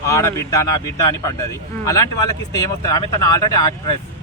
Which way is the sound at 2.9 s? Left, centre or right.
Centre.